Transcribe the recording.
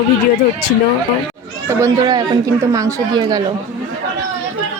Video ধরছিল। তো বন্ধুরা, এখন কিন্তু মাংস দিয়ে গেল।